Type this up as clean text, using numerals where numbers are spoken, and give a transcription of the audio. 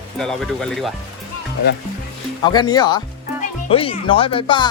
เดี๋ยวเราไปดูกันเลยดีกว่า ไปกัน เอาแค่นี้เหรอ เฮ้ย น้อยไปป่ะ